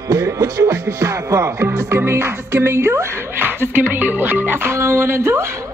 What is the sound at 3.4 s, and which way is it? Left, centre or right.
Speech, right.